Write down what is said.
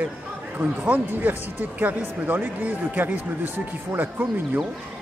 Une grande diversité de charismes dans l'Église, le charisme de ceux qui font la communion.